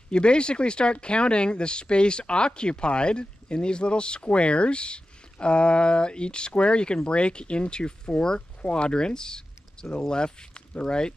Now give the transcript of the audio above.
You basically start counting the space occupied in these little squares. Each square you can break into 4 quadrants. So the left, the right,